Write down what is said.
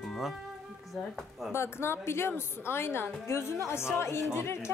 Bunlar. Güzel. Bak ne yap biliyor musun? Aynen. Gözünü aşağı indirirken.